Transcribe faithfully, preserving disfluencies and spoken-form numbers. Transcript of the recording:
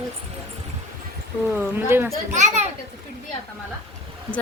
हो, लय मस्त. त्याचं पीठ दे आता मला.